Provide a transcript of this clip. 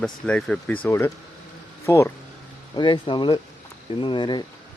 Best life episode 4. Okay, നമ്മൾ ഇന്ന് നേരെ